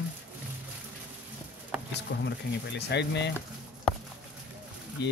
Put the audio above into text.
इसको हम रखेंगे पहले साइड में। ये।